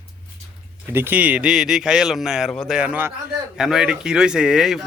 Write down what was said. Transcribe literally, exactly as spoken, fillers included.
এটি কি? এটি এটি খাইয়াল না, এর মধ্যে এনো এনো এটি কি রইছে এই?